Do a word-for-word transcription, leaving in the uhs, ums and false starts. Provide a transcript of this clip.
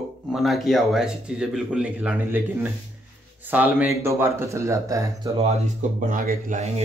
मना किया हुआ है ऐसी चीज़ें बिल्कुल नहीं खिलानी, लेकिन साल में एक दो बार तो चल जाता है। चलो आज इसको बना के खिलाएंगे।